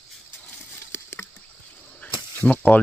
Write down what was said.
Mất có.